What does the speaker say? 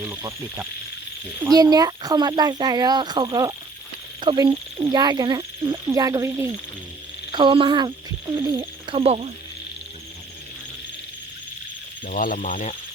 มันก็ติดกับหมู่บ้าน เย็นเนี้ยเขามาตากใจแล้วเขาเป็นญาติกันนะญาติกับพี่ดี อืม เขาก็มาหาพี่ดีเขาบอกว่า แต่ว่าเรามาเนี่ย